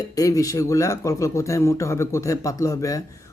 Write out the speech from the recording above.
এই বিষয়গুলা কলকলা কোথায় মোটা হবে, কোথায় পাতলা হবে।